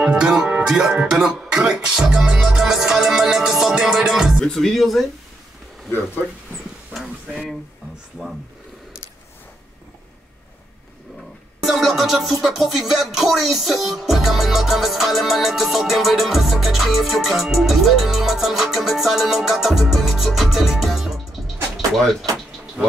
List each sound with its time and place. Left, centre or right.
0.0 s speech: centre
0.7 s music: centre
4.5 s music: centre
7.0 s a sound: centre
11.6 s music: centre